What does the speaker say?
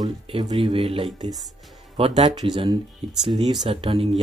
Everywhere like this. For that reason, its leaves are turning.